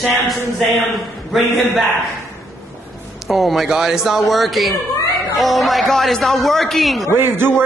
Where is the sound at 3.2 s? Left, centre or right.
Centre.